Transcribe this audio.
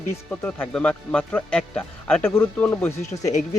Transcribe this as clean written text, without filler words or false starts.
বীজপত্র থাকবে মাত্র একটা। আরেকটা গুরুত্বপূর্ণ বৈশিষ্ট্য হচ্ছে।